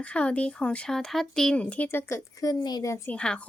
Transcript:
ข่าวดีของชาวธาตุดินที่จะเกิดขึ้นในเดือนสิงหาค